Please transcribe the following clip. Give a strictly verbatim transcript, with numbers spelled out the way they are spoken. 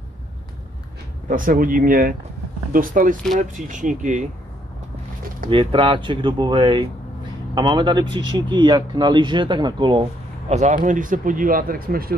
Ta se hodí mně. Dostali jsme příčníky, větráček dobovej. A máme tady příčníky jak na lyže, tak na kolo. A zároveň, když se podíváte, tak jsme ještě